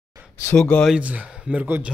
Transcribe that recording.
So guys मेरे को।